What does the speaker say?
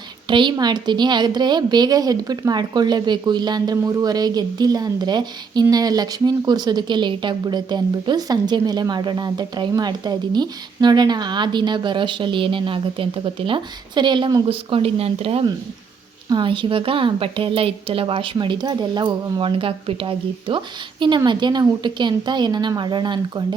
Try ಮಾಡ್ತೀನಿ. ಆದರೆ ಬೇಗ ಎದ್ಬಿಟ್ಟು ಮಾಡಿಕೊಳ್ಳೇಬೇಕು, ಇಲ್ಲಾಂದರೆ 3:30ಗೆ ಎದ್ದಿಲ್ಲ ಅಂದರೆ ಇನ್ನು ಲಕ್ಷ್ಮೀನ ಕೂರಿಸೋದಕ್ಕೆ ಲೇಟಾಗಿಬಿಡುತ್ತೆ ಅಂದ್ಬಿಟ್ಟು ಸಂಜೆ ಮೇಲೆ ಮಾಡೋಣ ಅಂತ ಟ್ರೈ ಮಾಡ್ತಾಯಿದ್ದೀನಿ. ನೋಡೋಣ ಆ ದಿನ ಬರೋಷ್ಟರಲ್ಲಿ ಏನೇನಾಗುತ್ತೆ ಅಂತ ಗೊತ್ತಿಲ್ಲ. ಸರಿ, ಎಲ್ಲ ಮುಗಿಸ್ಕೊಂಡಿದ ನಂತರ ಇವಾಗ ಬಟ್ಟೆ ಎಲ್ಲ ಇತ್ತೆಲ್ಲ ವಾಶ್ ಮಾಡಿದ್ದು, ಅದೆಲ್ಲ ಒಣಗಾಕ್ಬಿಟ್ಟಾಗಿತ್ತು. ಇನ್ನು ಮಧ್ಯಾಹ್ನ ಊಟಕ್ಕೆ ಅಂತ ಏನಾನ ಮಾಡೋಣ ಅಂದ್ಕೊಂಡೆ.